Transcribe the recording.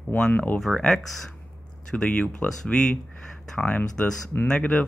1 over x to the u plus v times this negative.